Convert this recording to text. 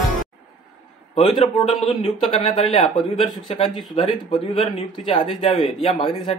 पवित्र पोर्टलमधून नियुक्त करण्यात आलेल्या पदवीधर शिक्षकांची सुधारित पदवीधर नियुक्तीचे आदेश द्यावेत या मागणीसाठी.